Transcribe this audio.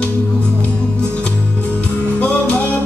For my